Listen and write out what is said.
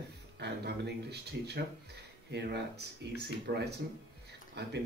And I'm an English teacher here at EC Brighton. I've been